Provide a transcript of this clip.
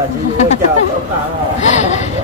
Tsis ua cas tau tas.